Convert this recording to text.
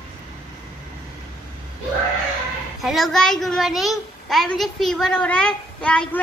Hello guys, good morning. Guys मुझे fever हो रहा है। आज मैं।